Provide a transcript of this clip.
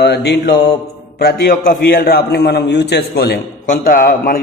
దీంట్లో ప్రతి ఒక్క ఫ్యూయల్ డ్రాప్ని మనం యూజ్ చేసుకోలేం. కొంత మనకి.